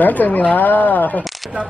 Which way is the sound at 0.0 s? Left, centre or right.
Left.